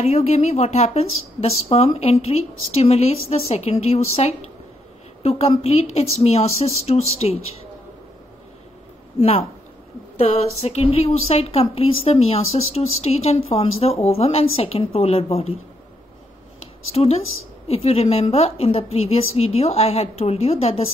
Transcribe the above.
Karyogamy, what happens? The sperm entry stimulates the secondary oocyte to complete its meiosis II stage. Now, the secondary oocyte completes the meiosis II stage and forms the ovum and second polar body. Students, if you remember in the previous video, I had told you that the